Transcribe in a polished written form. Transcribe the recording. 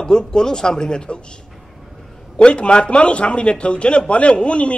Group કોનું સાંભળીને થયું છે? કોઈક મહાત્માનું સાંભળીને થયું છે ને. ભલે હું નિમિત્ત.